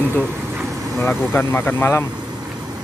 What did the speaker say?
Untuk melakukan makan malam.